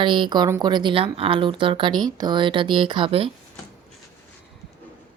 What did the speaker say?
গরম করে দিলাম আলুর তরকারি, তো এটা দিয়েই খাবে।